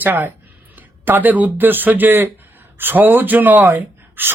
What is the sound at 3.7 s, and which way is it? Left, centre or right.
Gasp, right.